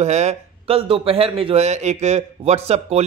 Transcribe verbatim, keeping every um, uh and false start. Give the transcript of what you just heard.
है कल दोपहर में जो है एक व्हाट्सएप कॉल।